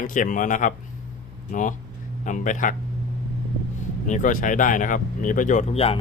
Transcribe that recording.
เข็มนะครับ เนาะนำไปถัก นี่ก็ใช้ได้นะครับ มีประโยชน์ทุกอย่าง